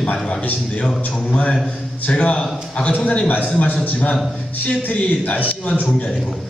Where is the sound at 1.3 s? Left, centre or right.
Left.